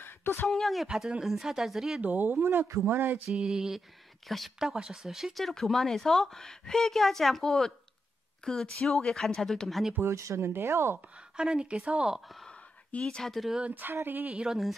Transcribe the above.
또 성령에 받은 은사자들이 너무나 교만해지기가 쉽다고 하셨어요. 실제로 교만해서 회개하지 않고 그 지옥에 간 자들도 많이 보여주셨는데요. 하나님께서 이 자들은 차라리 이런 은사